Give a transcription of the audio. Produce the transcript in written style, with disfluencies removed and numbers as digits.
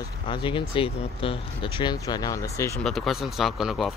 As you can see, that the train's right now in the station, but the question's not going to go off.